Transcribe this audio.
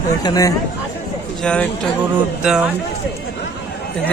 এখানে যার একটা গরুর দাম।